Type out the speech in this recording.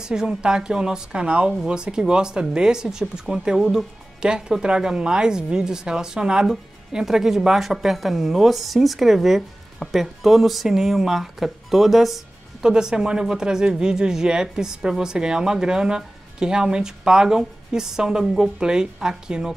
Se juntar aqui ao nosso canal, você que gosta desse tipo de conteúdo, quer que eu traga mais vídeos relacionados, entra aqui de baixo, aperta no se inscrever, apertou no sininho, marca todas. Toda semana eu vou trazer vídeos de apps para você ganhar uma grana que realmente pagam e são da Google Play aqui no